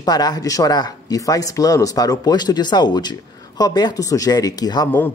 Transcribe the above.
Parar de chorar e faz planos para o posto de saúde. Roberto sugere que Ramon